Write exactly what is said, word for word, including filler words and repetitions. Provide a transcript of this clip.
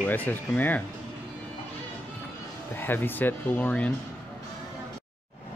S S Camaro. The heavy set DeLorean.